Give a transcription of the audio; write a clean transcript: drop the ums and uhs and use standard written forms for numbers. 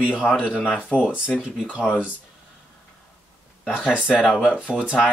Be harder than I thought, simply because, like I said, I work full time.